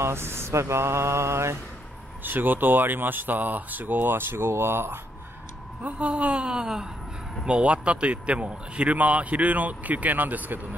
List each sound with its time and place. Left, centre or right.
0.0 s mantra: right
2.2 s speech: right
5.8 s a man's voice: right